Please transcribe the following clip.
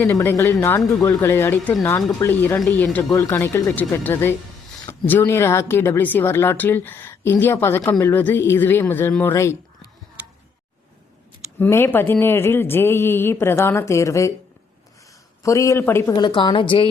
நிமிடங்களில் 4 கோல்களை அடித்து 4.2 என்ற கோல் கணக்கில் வெற்றி பெற்றது. Junior hockey WC வரலாற்றில் இந்தியா பதக்கம் வெல்வது இதுவே முதல் முறை. மே 17இல் JEE பிரதான தேர்வு. பொறியியல் படிப்புகளுக்கான.